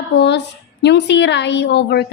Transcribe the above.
Tapos, yung sira i-over.